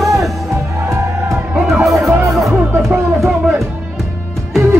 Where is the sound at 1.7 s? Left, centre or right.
Centre.